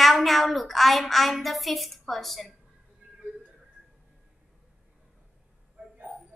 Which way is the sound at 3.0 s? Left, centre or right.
Right.